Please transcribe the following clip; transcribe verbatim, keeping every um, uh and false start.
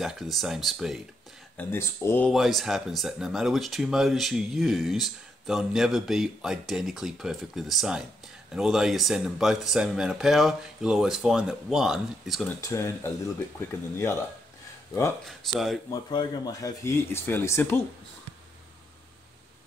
Exactly the same speed. And this always happens, that no matter which two motors you use, they'll never be identically perfectly the same. And although you send them both the same amount of power, you'll always find that one is gonna turn a little bit quicker than the other. All right? So my program I have here is fairly simple.